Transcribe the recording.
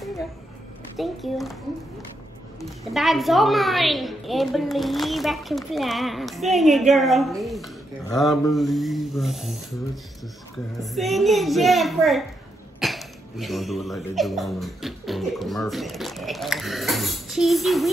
Thank you. The bag's all mine. I believe I can fly. Sing it, girl. I believe I can touch the sky. Sing it, Jeffrey. We're gonna do it like they do on the commercial. Cheesy.